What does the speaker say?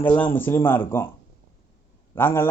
நாங்கள்லாம் முஸ்லீமாக இருக்கோம், நாங்கள்லாம்.